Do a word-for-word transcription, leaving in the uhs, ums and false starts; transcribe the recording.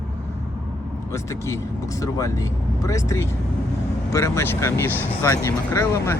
Ось такий буксирувальний пристрій. Перемичка між задніми крилами.